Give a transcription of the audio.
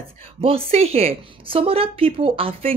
But see here, some other people are thinking.